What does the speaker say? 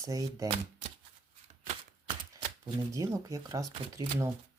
Цей день. Понеділок якраз потрібно.